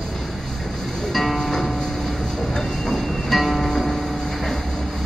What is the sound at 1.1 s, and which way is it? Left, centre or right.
Music, centre.